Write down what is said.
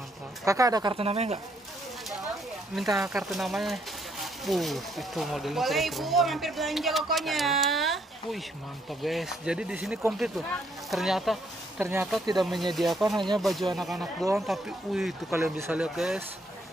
Mantap. Kakak ada kartu namanya nggak? Minta kartu namanya. Itu modelnya. Boleh Ibu, mampir belanja pokoknya. Wih, mantap guys. Jadi di sini komplit loh. Ternyata tidak menyediakan hanya baju anak-anak doang, tapi wih, itu kalian bisa lihat guys.